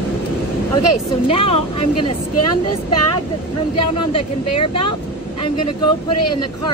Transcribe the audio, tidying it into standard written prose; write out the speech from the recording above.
Okay, so now I'm gonna scan this bag that's come down on the conveyor belt. I'm gonna go put it in the cart.